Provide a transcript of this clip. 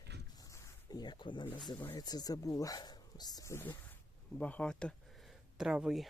Як вона називається, забула. Господи, багато трави.